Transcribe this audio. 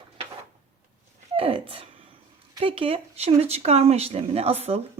Evet. Peki şimdi çıkarma işlemini asıl.